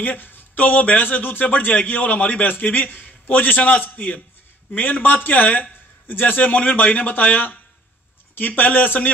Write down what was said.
तो वो भैंस दूध से बढ़ जाएगी और हमारी भैंस की भी पोजीशन आ सकती है। मेन बात क्या है, जैसे मोनवीर भाई ने बताया कि पहले सन्नी।